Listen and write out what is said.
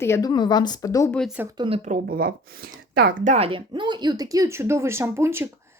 Я думаю, вам сподобається, хто не пробував. Так, далі. Ну і отакий от чудовий шампунчик.